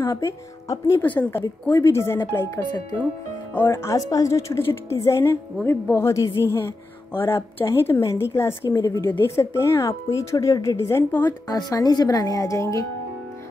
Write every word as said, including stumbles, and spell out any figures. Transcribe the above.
यहाँ पे अपनी पसंद का भी कोई भी डिज़ाइन अप्लाई कर सकते हो। और आसपास जो छोटे छोटे डिज़ाइन है वो भी बहुत इजी हैं। और आप चाहें तो मेहंदी क्लास की मेरे वीडियो देख सकते हैं, आपको ये छोटे छोटे डिज़ाइन बहुत आसानी से बनाने आ जाएंगे।